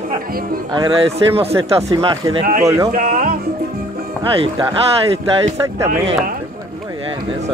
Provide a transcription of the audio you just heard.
Agradecemos estas imágenes, Colo. Ahí está, exactamente. Muy bien, eso.